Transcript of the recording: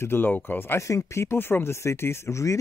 To the locals. I think people from the cities really